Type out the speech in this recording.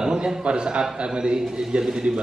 Ya pada saat MDI Hijab ini dibangun.